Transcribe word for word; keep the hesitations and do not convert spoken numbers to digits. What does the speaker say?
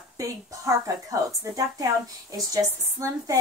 big parka coats. The duck down is just slim fit.